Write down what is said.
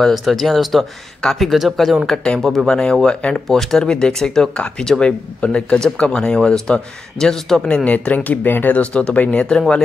दोस्तों। जी हाँ दोस्तों, काफ़ी गजब का जो उनका टेम्पो भी बनाया हुआ है एंड पोस्टर भी देख सकते हो, काफ़ी जो भाई गजब का बनाया हुआ है दोस्तों। जी हाँ दोस्तों, अपने नेत्रंग की बैंड है दोस्तों, तो भाई नेत्रंग वाले।